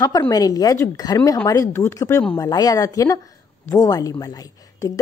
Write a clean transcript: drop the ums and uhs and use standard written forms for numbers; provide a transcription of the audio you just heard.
यहाँ पर मैंने लिया है जो घर में हमारे दूध के ऊपर मलाई आ जाती है ना, वो वाली मलाई। तो एकदम।